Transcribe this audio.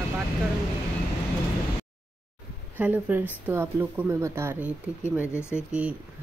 बात करूँगी। Hello friends, तो आप लोग को मैं बता रही थी कि मैं जैसे कि